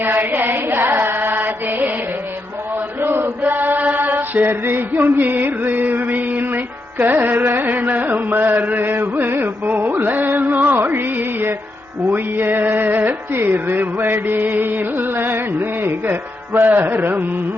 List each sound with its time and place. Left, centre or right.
0.0 s music: right
3.0 s chant: right
7.0 s music: right